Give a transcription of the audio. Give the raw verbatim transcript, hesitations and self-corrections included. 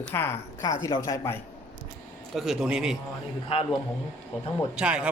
ค่าค่าที่เราใช้ไป ก็คือตรงนี้พี่ อ๋อนี่คือค่ารวมของของทั้งหมด ใช่ครับ